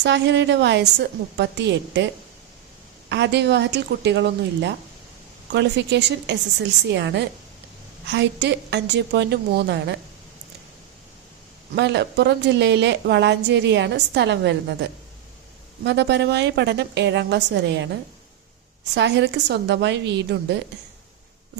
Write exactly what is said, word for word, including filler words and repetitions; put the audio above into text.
സാഹിറയുടെ വയസ്സ് മുപ്പത്തിയെട്ട്. ആദ്യ വിവാഹത്തിൽ കുട്ടികളൊന്നുമില്ല. Qualification S S L C ആണ്. ഹൈറ്റ് അഞ്ച് പോയിൻറ്റ് മൂന്നാണ്. മലപ്പുറം ജില്ലയിലെ വളാഞ്ചേരിയാണ് സ്ഥലം വരുന്നത്. മതപരമായ പഠനം ഏഴാം ക്ലാസ് വരെയാണ്. സാഹിറയ്ക്ക് സ്വന്തമായി വീടുണ്ട്.